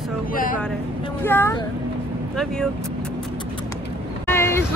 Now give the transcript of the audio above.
So what about it? Yeah. Love you. Guys.